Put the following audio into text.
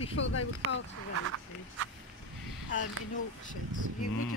Before they were cultivated in orchards, you would